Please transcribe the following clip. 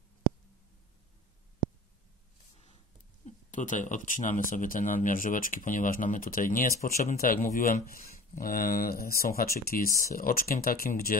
Tutaj odcinamy sobie ten nadmiar żyłeczki, ponieważ nam tutaj nie jest potrzebny. Tak jak mówiłem, są haczyki z oczkiem takim, gdzie